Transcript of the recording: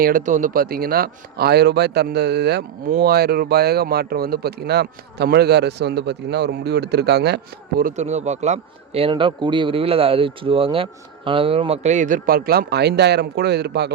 அடுத்து வந்து பார்த்திங்கன்னா 1000 ரூபாய் தந்ததை 3000 ரூபாயாக மாற்றம் வந்து பார்த்திங்கன்னா தமிழக அரசு வந்து பார்த்திங்கன்னா ஒரு முடிவு எடுத்திருக்காங்க. பொறுத்திருந்து பார்க்கலாம். ஏனென்றால் கூடிய விரைவில் அதை அறிவிச்சிடுவாங்க. அனைவரும் மக்களை எதிர்பார்க்கலாம். 5000 கூட எதிர்பார்க்கலாம்.